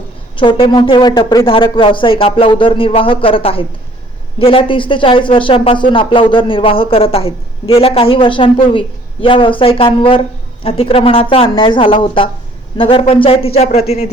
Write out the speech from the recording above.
छोटे मोठे व टपरीधारक व्यावसायिक आपला उदरनिर्वाह करत आहेत. गेल्या 30 ते 40 वर्षांपासून आपला उदरनिर्वाह करत आहेत. गेल्या काही वर्षांपूर्वी या व्यावसायिकांवर अतिक्रमणाचा अन्याय झाला होता. नगरपंचायतीच्या प्रतिनिधी.